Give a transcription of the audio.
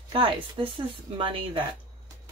Guys, this is money that